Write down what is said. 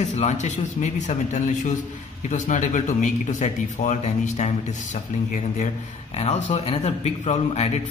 Launch issues, maybe some internal issues. It was not able to make it to set default, and each time it is shuffling here and there. And also another big problem I did